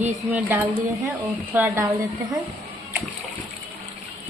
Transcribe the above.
इसमें डाल दिए हैं और थोड़ा डाल देते हैं।